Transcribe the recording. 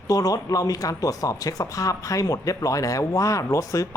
ตัวรถเรามีการตรวจสอบเช็คสภาพให้หมดเรียบร้อยแล้วว่ารถซื้อ